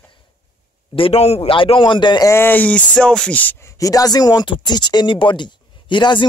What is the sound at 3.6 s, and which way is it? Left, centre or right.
Speech, left.